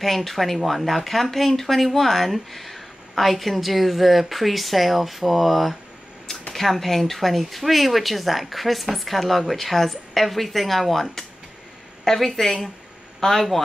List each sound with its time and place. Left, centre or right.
0.0 s a woman's voice: centre